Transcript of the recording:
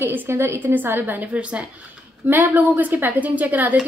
इसके अंदर इतने सारे बेनिफिट्स हैं। मैं आप लोगों को इसकी पैकेजिंग चेक करा देती।